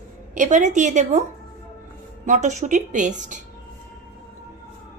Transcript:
এবারে দিয়ে দেব মটরশুঁটির পেস্ট।